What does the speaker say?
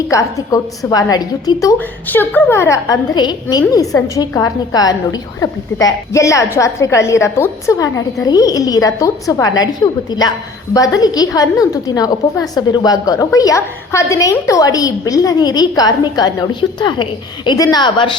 ಕಾರ್ತಿಕೋತ್ಸವ ನಡೆಯುತ್ತಿದ್ದು, ಶುಕ್ರವಾರ ಅಂದರೆ ನಿನ್ನೆ ಸಂಜೆ ಕಾರ್ಣಿಕ ನುಡಿ ಹೊರಬಿದ್ದಿದೆ. ಎಲ್ಲ ಜಾತ್ರೆಗಳಲ್ಲಿ ರಥೋತ್ಸವ ನಡೆದರೆ ಇಲ್ಲಿ ರಥೋತ್ಸವ ನಡೆಯುವುದಿಲ್ಲ. ಬದಲಿಗೆ 11 ದಿನ ಉಪವಾಸವಿರುವ ಗೊರವಯ್ಯ 18 ಅಡಿ ಬಿಲ್ಲನೇರಿ ಕಾರ್ಣಿಕ ನುಡಿಯುತ್ತಾರೆ. ಇದನ್ನ ವರ್ಷ.